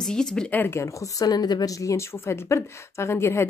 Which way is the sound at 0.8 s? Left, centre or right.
Left.